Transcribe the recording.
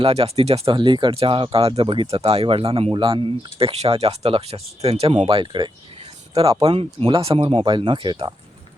जास्तीत जास्त हल्लीकडच्या काळात जर बघितलं तर आईवडिलांना मुलांपेक्षा जास्त लक्ष असतं त्यांच्या मोबाईलकडे. तर आपण मुलासमोर मोबाईल न खेळता.